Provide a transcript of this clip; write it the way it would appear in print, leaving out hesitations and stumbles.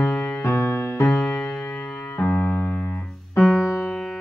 (no speech)